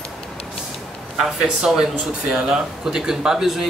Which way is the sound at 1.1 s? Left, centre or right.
Centre.